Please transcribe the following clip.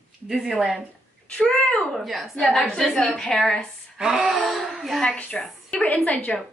Disneyland. True! Yes. Yeah, Disney Paris. Yeah. Extra. Favorite inside joke?